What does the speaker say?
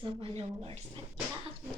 Abone olursak.